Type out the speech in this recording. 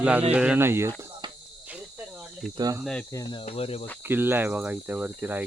लागलेले नाही आहेत. इथं किल्ला आहे बघा इथे वरती.